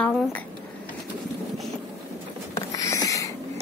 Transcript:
Long.